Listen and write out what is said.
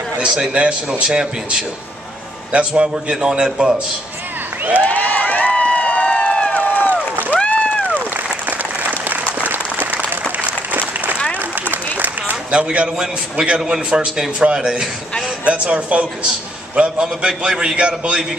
They say national championship. That's why we're getting on that bus. Now we got to win. We got to win the first game Friday. That's our focus. But I'm a big believer. You got to believe you.